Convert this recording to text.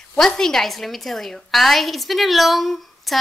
One thing, guys, let me tell you, it's been a long